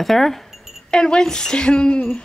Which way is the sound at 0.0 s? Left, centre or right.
Centre.